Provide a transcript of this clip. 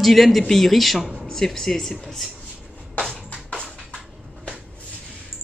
Dilemme des pays riches, hein. C'est pas.